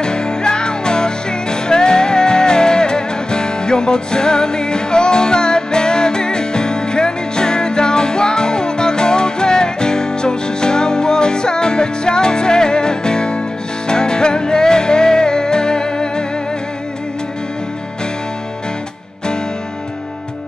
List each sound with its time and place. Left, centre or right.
0.0 s music: left